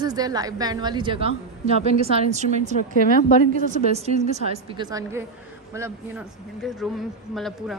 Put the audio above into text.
This is their live band वाली जगह जहाँ पे इनके सारे इंस्ट्रूमेंट्स रखे हुए हैं। बट इनके सबसे बेस्ट चीज़ इनके सारे स्पीकर्स, इनके मतलब इनके रूम मतलब पूरा।